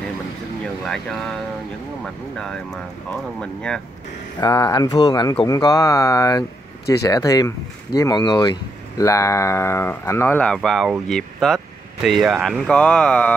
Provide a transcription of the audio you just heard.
Thì mình xin nhường lại cho những mảnh đời mà khổ hơn mình nha. Anh Phương ảnh cũng có chia sẻ thêm với mọi người là ảnh nói là vào dịp Tết thì ảnh có.